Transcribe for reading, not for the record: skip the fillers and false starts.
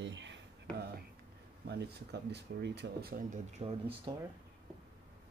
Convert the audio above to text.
I managed to cop this for retail also in the Jordan store.